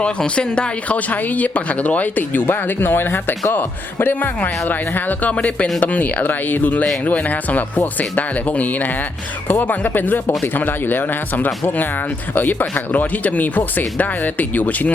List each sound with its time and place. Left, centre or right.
0.0 s speech: left
0.9 s speech: left